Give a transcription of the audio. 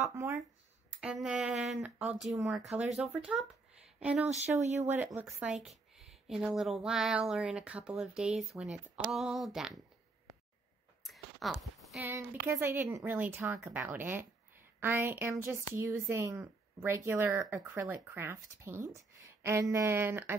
More, and then I'll do more colors over top, and I'll show you what it looks like in a little while or in a couple of days when it's all done. Oh, and because I didn't really talk about it, I am just using regular acrylic craft paint, and then I've